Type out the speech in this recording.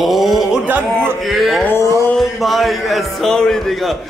Oh, und dann... Okay. Oh mein Gott, sorry, Digga.